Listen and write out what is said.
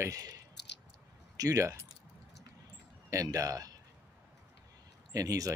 Judah. And he's like,